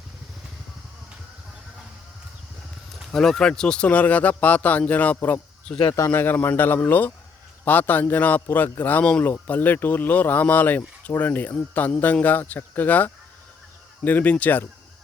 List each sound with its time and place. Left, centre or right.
3.1 s speech: centre; by 14.6 s left